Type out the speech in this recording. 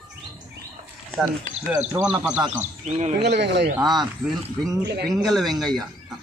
Sir త్రివర్ణ పతాకం పింగళి వెంగయ్య.